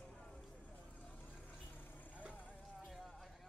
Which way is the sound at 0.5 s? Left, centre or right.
Left.